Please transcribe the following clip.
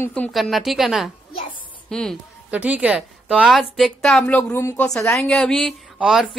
तुम करना, ठीक है ना? यस। तो ठीक है, तो आज देखता हम लोग रूम को सजाएंगे अभी और।